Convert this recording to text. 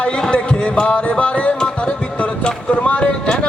দেখে বারে বারে মাথার ভিতর চক্কর মারে।